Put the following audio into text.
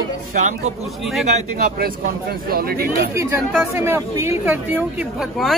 शाम को पूछ लीजिएगा। I think आप press conference already. Delhi की जनता से मैं अपील करती हूँ कि भगवान।